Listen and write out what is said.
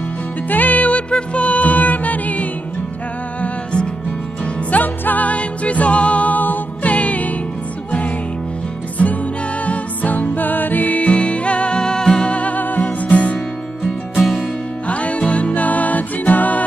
that they would perform any task. Sometimes resolve fades away as soon as somebody asks. I would not deny.